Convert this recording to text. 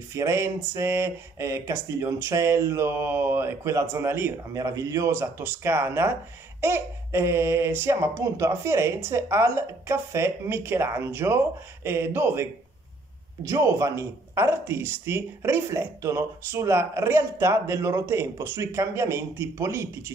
Firenze, Castiglioncello, quella zona lì, una meravigliosa Toscana, e siamo appunto a Firenze al Caffè Michelangelo, dove giovani artisti riflettono sulla realtà del loro tempo, sui cambiamenti politici.